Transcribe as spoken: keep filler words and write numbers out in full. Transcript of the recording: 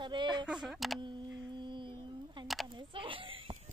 Are.